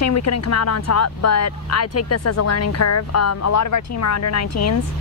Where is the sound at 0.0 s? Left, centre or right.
Left.